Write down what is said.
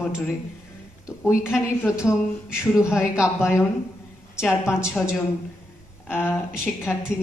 মোটরে। তো ওইখানেই প্রথম শুরু হয় কাব্যায়ন, 4, 5, 6 জন শিক্ষার্থী।